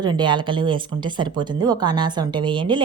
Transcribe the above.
2 యాలకులు వేసుకుంటే సరిపోతుంది. ఒక అనాస ఉంటే వేయండి.